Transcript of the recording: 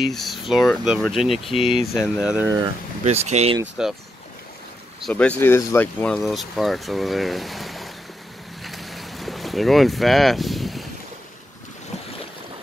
Florida, the Virginia Keys, and the other Biscayne and stuff. So basically this is like one of those parts over there. They're going fast.